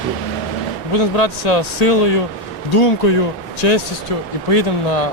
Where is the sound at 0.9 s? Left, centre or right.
Left.